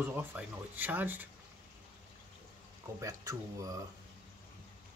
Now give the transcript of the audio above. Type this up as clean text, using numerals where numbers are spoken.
Off, I know it's charged. Go back to.